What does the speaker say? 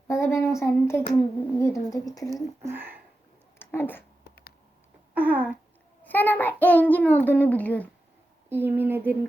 Valla ben olsaydım tek yudumda bitirirdim. Hadi. Aha. Sen ama engin olduğunu biliyordun. Yemin ederim.